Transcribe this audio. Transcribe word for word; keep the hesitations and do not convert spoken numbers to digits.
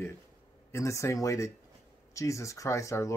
In the same way that Jesus Christ our Lord.